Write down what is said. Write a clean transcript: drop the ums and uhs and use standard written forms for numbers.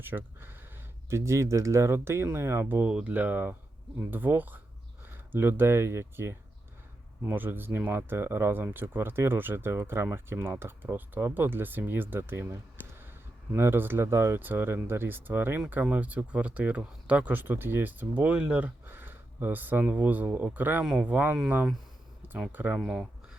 Підійде для родини або для двох людей, які можуть знімати разом цю квартиру, жити в окремих кімнатах просто, або для сім'ї з дитиною. Не розглядаються орендарі з тваринками в цю квартиру. Також тут є бойлер, санвузол окремо, ванна, окремо.